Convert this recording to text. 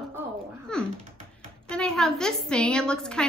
Oh, wow. Then I have this thing. It looks kind